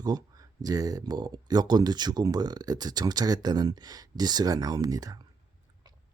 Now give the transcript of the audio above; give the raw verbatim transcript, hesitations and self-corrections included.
이제 뭐 여권도 주고 뭐 정착했다는 뉴스가 나옵니다.